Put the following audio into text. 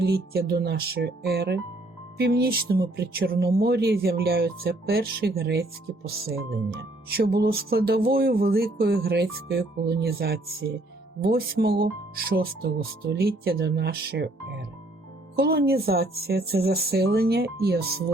Століття до нашої ери в північному Причорномор'ї з'являються перші грецькі поселення, що було складовою великої грецької колонізації 8-6 століття до нашої ери. Колонізація – це заселення і освоєння.